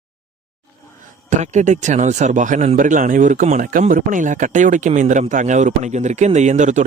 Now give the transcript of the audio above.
Tractor Tech channel சார்பாக நண்பர்கள் அனைவருக்கும் வணக்கம். விற்பனையில் கட்டையுடைக்கும் இயந்திரம் தாங்க விற்பனைக்கு வந்திருக்கு. இந்த இயந்திரத்தோட